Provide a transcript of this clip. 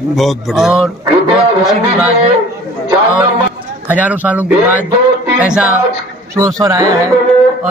बहुत बढ़िया। और बहुत खुशी की बात है और हजारों सालों के बाद ऐसा सुअवसर आया है।